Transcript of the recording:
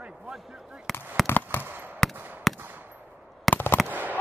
Ready, 1, 2, 3.